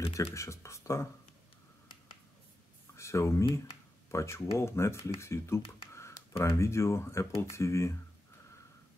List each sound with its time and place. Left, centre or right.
0.0 s speech: left
3.0 s speech: left